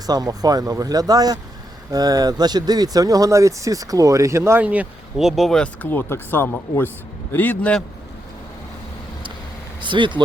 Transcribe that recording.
Само файно виглядає. Значить, дивіться, у нього навіть всі скло оригінальні, лобове скло так само ось рідне. Світло.